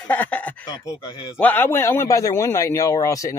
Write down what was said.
Come poke our heads. Well, I went by there one night and y'all were all sitting.